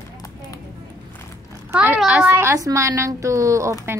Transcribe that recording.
Hello. Ask Manang to open.